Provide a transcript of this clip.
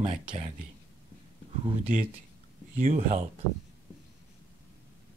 کمک کردی؟ Who did you help?